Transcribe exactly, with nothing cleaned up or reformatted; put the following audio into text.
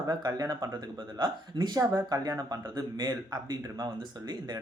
கல்யாணம் பண்றதுக்கு பதிலா நிஷாவை கல்யாணம் பண்றது மேல் அப்படின்ற மாதிரி வந்து சொல்லி இந்த.